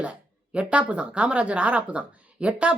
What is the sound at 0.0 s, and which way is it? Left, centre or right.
Speech, right.